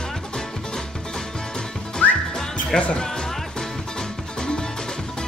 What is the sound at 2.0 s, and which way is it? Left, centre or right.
Music, left.